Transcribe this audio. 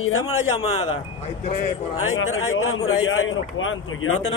Hacemos la llamada. Hay tres por ahí. Hay tres por ahí. Ya hay unos cuantos ya. No.